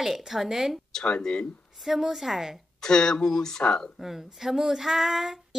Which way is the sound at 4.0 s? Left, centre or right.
Centre.